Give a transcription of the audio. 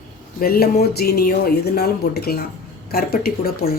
வெல்லமோ ஜீனியோ எதுனாலும் போட்டுக்கலாம். கருப்பட்டி கூட போடலாம்.